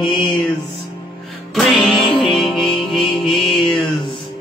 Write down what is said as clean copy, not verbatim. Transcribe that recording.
Please.